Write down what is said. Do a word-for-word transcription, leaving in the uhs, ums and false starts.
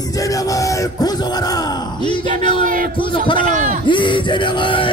이재명을 구속하라! 이재명을 구속하라! 이재명을.